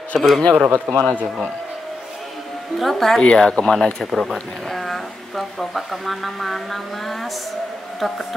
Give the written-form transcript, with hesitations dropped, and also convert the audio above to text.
Sebelumnya berobat kemana aja, Bu? Berobat? Iya, kemana aja berobatnya? Ya, udah berobat kemana-mana, Mas. Udah ke